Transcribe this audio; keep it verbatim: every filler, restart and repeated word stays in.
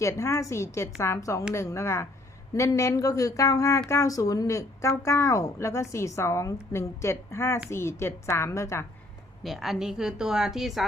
เจ็ด ห้า สี่ เจ็ด สาม สอง หนึ่ง นะคะ เน้นๆก็คือ เก้า ห้า เก้า ศูนย์ หนึ่ง เก้า เก้า แล้วก็ สี่ สอง หนึ่ง เจ็ด ห้า สี่ เจ็ด สามแล้วจ้ะ เนี่ย อันนี้คือตัวที่สาว